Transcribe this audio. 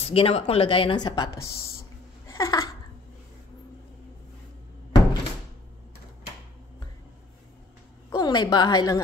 Ginawa kong lagayan ng sapatos. Kung may bahay lang.